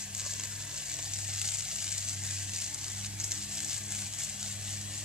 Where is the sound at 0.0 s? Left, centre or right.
Centre.